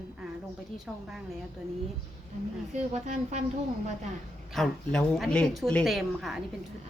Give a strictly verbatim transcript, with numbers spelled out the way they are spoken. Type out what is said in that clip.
อ่าลงไปที่ช่องบ้างแล้วตัวนี้ อันนี้คือว่าท่านฟันทุ่งบ่จ้ะ เอาแล้ว อันนี้ เลข เป็นชุด เลข เต็มค่ะ อันนี้เป็นชุด